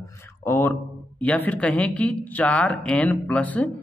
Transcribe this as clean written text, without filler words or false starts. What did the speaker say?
और या फिर कहें कि 4n plus